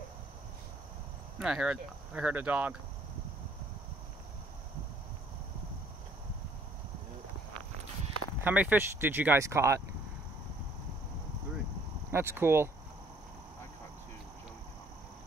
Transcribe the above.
I heard a dog. How many fish did you guys caught? 3. That's cool. I caught 2. Joey caught 1.